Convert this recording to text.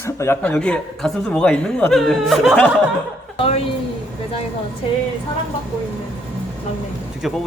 약간 여기 가슴속 뭐가 있는 것 같은데. 저희 매장에서 제일 사랑받고 있는 막내. 직접.